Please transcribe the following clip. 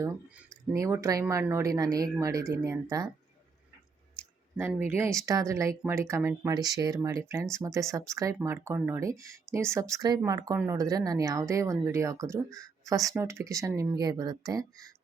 ನೀವು ಟ್ರೈ ಮಾಡಿ ನೋಡಿ ನಾನು ಹೇಗೆ ಮಾಡಿದ್ದೀನಿ ಅಂತ. ನನ್ನ ವಿಡಿಯೋ ಇಷ್ಟ ಆದರೆ ಲೈಕ್ ಮಾಡಿ, ಕಮೆಂಟ್ ಮಾಡಿ, ಶೇರ್ ಮಾಡಿ ಫ್ರೆಂಡ್ಸ್. ಮತ್ತು ಸಬ್ಸ್ಕ್ರೈಬ್ ಮಾಡ್ಕೊಂಡು ನೋಡಿ. ನೀವು ಸಬ್ಸ್ಕ್ರೈಬ್ ಮಾಡ್ಕೊಂಡು ನೋಡಿದ್ರೆ ನಾನು ಯಾವುದೇ ಒಂದು ವಿಡಿಯೋ ಹಾಕಿದ್ರು ಫಸ್ಟ್ ನೋಟಿಫಿಕೇಷನ್ ನಿಮಗೆ ಬರುತ್ತೆ.